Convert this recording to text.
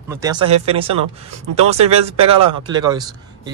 Não tem essa referência não. Então você às vezes pega lá, ó que legal isso.